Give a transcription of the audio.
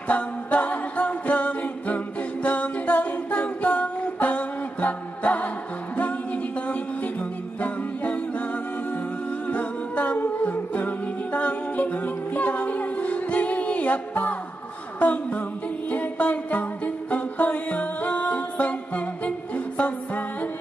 タンタンタンタンタンタンタンタンタンタンタンタンタンタンタンタンタンタンタンタンタンティアパパンパンパンパンパンパンパンパン。